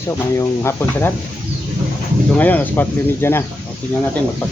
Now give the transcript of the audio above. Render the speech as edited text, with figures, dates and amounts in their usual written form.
So, mayong hapon sa lahat. Ito ngayon, alas 4:30 na. O, tingnan natin.